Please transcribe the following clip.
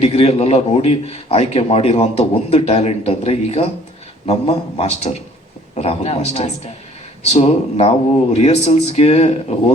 ಡಿಗ್ರಿಯಲ್ಲೆಲ್ಲ ನೋಡಿ ಆಯ್ಕೆ ಮಾಡಿರುವಂಥ ಒಂದು ಟ್ಯಾಲೆಂಟ್ ಅಂದರೆ ಈಗ ನಮ್ಮ master Rahul master. Master. So ನಾವು ರಿಹರ್ಸಲ್ಸ್ಗೆ.